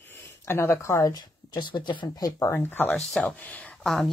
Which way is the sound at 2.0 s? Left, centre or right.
Left.